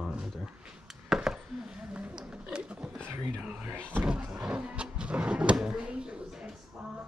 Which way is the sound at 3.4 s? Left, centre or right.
Right.